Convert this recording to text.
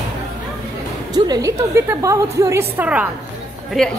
Julia, little bit about your restaurant.